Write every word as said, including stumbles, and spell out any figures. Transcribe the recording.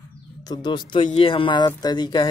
तो दोस्तों ये हमारा तरीका है।